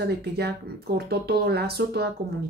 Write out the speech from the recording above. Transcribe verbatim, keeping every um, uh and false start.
De que ya cortó todo lazo, toda comunicación.